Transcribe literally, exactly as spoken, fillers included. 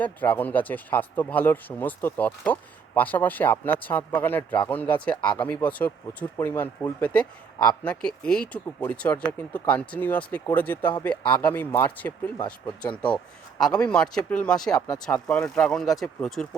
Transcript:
Dragon গাছের স্বাস্থ্য ভালোর সমস্ত তথ্য, পাশাপাশি আপনার ছাদ বাগানের ড্রাগন গাছে আগামী বছর প্রচুর পরিমাণ ফুল পেতে আপনাকে এইটুকু পরিচর্যা কিন্তু কন্টিনিউয়াসলি করে যেতে হবে আগামী মার্চ এপ্রিল মাস পর্যন্ত। আগামী মার্চ এপ্রিল মাসে আপনার ছাদ বাগানের ড্রাগন গাছে প্রচুর।